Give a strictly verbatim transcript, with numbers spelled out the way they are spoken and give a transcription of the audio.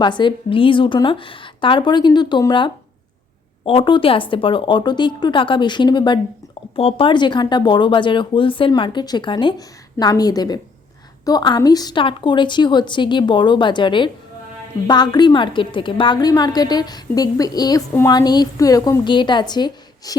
বাসে প্লিজ উঠো না। তারপরে কিন্তু তোমরা অটোতে আসতে পারো। অটোতে একটু টাকা বেশি নেবে, বাট প্রপার যেখানটা বড় বাজারে হোলসেল মার্কেট সেখানে নামিয়ে দেবে। তো আমি স্টার্ট করেছি হচ্ছে গিয়ে বড় বাজারের বাগড়ি মার্কেট থেকে। বাগড়ি মার্কেটে দেখবে F one F two এরকম গেট আছে।